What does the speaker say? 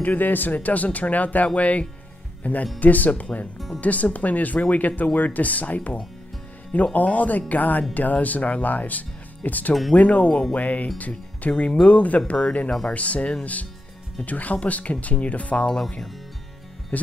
Do this, and it doesn't turn out that way. And that discipline. Well, discipline is where we get the word disciple. You know, all that God does in our lives, it's to winnow away, to remove the burden of our sins, and to help us continue to follow him.